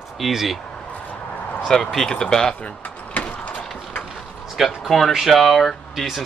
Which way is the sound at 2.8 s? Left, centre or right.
Left.